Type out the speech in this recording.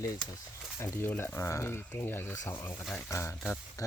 อันเดียวแหละ อันนี้ต้นใหญ่จะสองอันก็ได้ ถ้า